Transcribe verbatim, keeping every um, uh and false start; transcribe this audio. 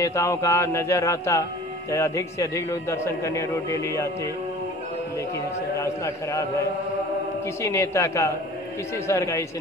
नेताओं का नज़र रहता तो अधिक से अधिक लोग दर्शन करने रोड डेली आते, लेकिन ऐसे रास्ता खराब है। किसी नेता का, किसी सरकारी से।